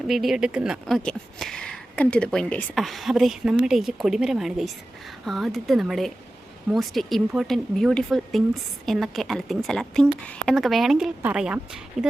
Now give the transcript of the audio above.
Video എടുക്കുന്നു. Okay, come to the point guys. അപ്പോൾ ദേ നമ്മുടെ ഈ കൊടിമരമാണ് ഗൈസ് ആദ്യത്തെ നമ്മുടെ most important beautiful things എന്നൊക്കെ, അല്ല തിങ്സ് അല്ല തിങ് എന്നൊക്കെ വേണമെങ്കിൽ പറയാം. ഇത്.